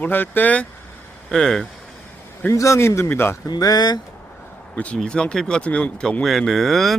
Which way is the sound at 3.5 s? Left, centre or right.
Left.